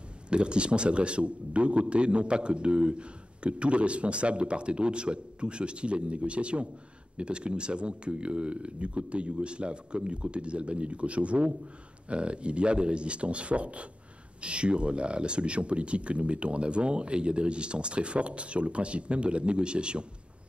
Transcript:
L'avertissement s'adresse aux deux côtés, non pas que tous les responsables de part et d'autre soient tous hostiles à une négociation, mais parce que nous savons que du côté yougoslave comme du côté des Albanais du Kosovo, il y a des résistances fortes sur la solution politique que nous mettons en avant, et il y a des résistances très fortes sur le principe même de la négociation.